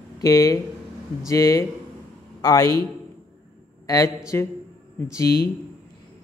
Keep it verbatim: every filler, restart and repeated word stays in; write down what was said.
K J I H G.